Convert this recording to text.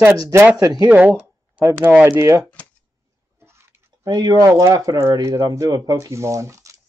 That's Death and Heal. I have no idea. Maybe you are laughing already that I'm doing Pokemon.